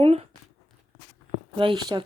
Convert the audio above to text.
Wejścia.